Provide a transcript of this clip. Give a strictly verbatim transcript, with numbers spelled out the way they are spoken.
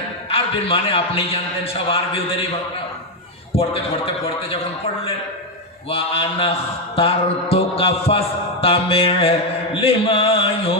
আরবির মানে আপনি জানতেন, সব আরবি ওদেরই ভাষা। পড়তে পড়তে পড়তে যখন পড়লেন, ওয়া আনা ইখতারতুকা ফাসতামি লিমা।